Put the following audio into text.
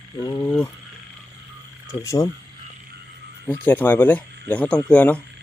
โอ้ ท่านผู้ชม นะ เขียดหอยไปเลย เดี๋ยวเราต้องเผื่อเนาะ